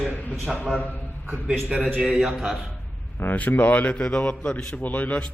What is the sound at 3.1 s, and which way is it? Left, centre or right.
A man's voice, left.